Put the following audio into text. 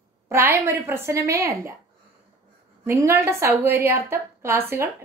പ്രായം ഒരു പ്രശ്നമേ അല്ല. നിങ്ങളുടെ സൗകര്യാർത്ഥം ക്ലാസ്സുകൾ.